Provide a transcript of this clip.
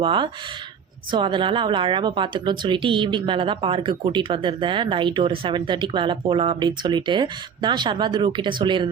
So அதனால் அவளை அழாமல் பார்த்துக்கணும்னு சொல்லிட்டு ஈவினிங் மேலே தான் பார்க்கு கூட்டிகிட்டு வந்திருந்தேன். நைட் ஒரு 7:30க்கு மேலே போகலாம் அப்படின்னு சொல்லிட்டு நான் ஷர்வா துருவ் கிட்ட சொல்லியிருந்தேன்.